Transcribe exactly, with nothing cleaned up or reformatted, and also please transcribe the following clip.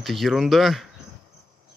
Это ерунда.